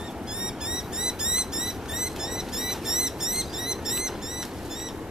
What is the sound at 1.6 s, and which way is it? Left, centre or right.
Printer, centre.